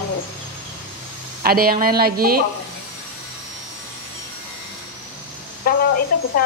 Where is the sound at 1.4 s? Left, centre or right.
Right.